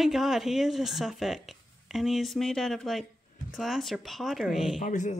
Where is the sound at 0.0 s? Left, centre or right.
Centre.